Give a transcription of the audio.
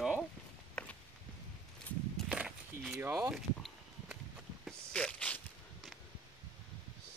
Heel. Heel. Sit.